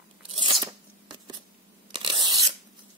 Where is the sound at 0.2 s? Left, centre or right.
Right.